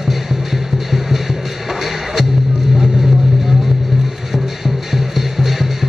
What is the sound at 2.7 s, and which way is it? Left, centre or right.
Vehicle, centre.